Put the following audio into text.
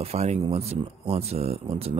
Fighting once.